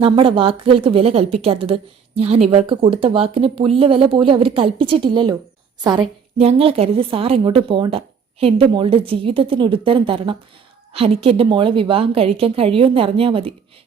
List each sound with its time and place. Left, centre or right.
0.0 s a woman's voice: right